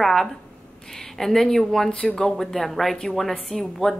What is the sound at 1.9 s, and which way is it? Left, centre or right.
Speech, left.